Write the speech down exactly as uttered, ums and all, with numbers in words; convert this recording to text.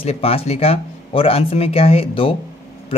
इसलिए पाँच लिखा और अंश में क्या है दो।